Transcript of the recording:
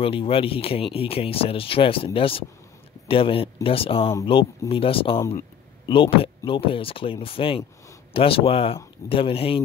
Really ready. He can't set his traps, and that's Devin. That's Lopez claim to fame. That's why Devin Haney.